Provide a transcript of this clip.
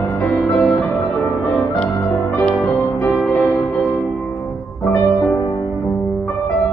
(no speech)